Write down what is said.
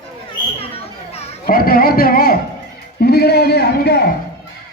வார்த்தை வார்த்தை வா. இது கிடையாது அங்க.